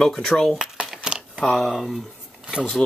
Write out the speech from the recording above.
Remote control. Comes with a